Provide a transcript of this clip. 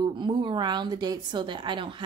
Move around the dates so that I don't